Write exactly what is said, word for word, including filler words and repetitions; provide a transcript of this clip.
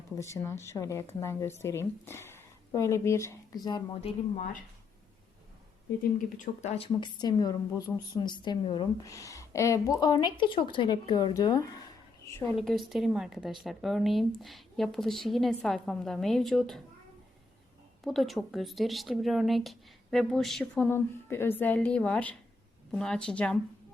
Yapılışını şöyle yakından göstereyim. Böyle bir güzel modelim var. Dediğim gibi çok da açmak istemiyorum. Bozulsun istemiyorum. Ee, bu örnek de çok talep gördü. Şöyle göstereyim arkadaşlar. Örneğin yapılışı yine sayfamda mevcut. Bu da çok gösterişli bir örnek. Ve bu şifonun bir özelliği var. Bunu açacağım.